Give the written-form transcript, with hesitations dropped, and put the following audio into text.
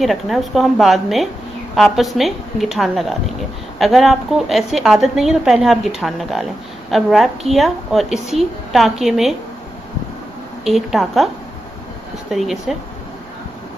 रखना है, उसको हम बाद में आपस में गिठान लगा देंगे। अगर आपको ऐसे आदत नहीं है तो पहले आप गिठान लगा लें। अब रैप किया और इसी टाँके में एक टाँका इस तरीके से।